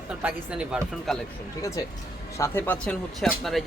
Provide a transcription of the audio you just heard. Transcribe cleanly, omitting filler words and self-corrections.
আপনার Pakistani version collection, ঠিক আছে? সাথে পাচ্ছেন হচ্ছে আপনারা।